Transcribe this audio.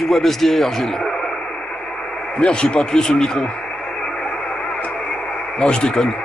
WebSDR, Gilles. Merde, j'ai pas appuyé sur le micro. Non, je déconne.